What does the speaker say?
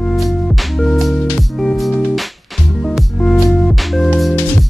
(no speech)